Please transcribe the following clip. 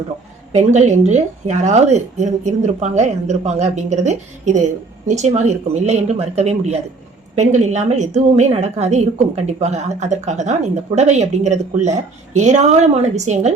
பெண்கள் என்று யாராவது இருந்திருப்பாங்க, இறந்திருப்பாங்க அப்படிங்கிறது இது நிச்சயமாக இருக்கும், இல்லை என்று மறுக்கவே முடியாது. பெண்கள் இல்லாமல் எதுவுமே நடக்காது, இருக்கும் கண்டிப்பாக. அதற்காக தான் இந்த புடவை அப்படிங்கிறதுக்குள்ள ஏராளமான விஷயங்கள்.